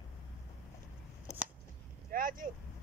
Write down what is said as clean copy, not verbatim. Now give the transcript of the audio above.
Catch.